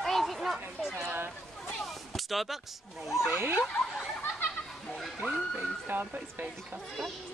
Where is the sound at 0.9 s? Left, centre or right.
Right.